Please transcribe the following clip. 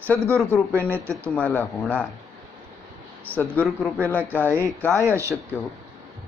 सद्गुरु कृपेने ते तुम्हाला होणार. सद्गुरु कृपेला काय काय अशक्य हो.